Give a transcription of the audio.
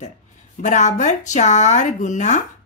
बराबर 4 गुना।